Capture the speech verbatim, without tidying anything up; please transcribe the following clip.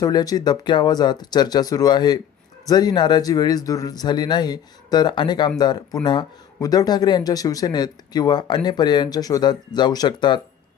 ठेवल्याची दबक्या आवाजात चर्चा सुरू आहे. जर ही नाराजी वेळीच दूर झाली नाही, तर अनेक आमदार पुन्हा उद्धव ठाकरे यांच्या शिवसेनेत किंवा अन्य पर्यायांच्या शोधात जाऊ शकतात.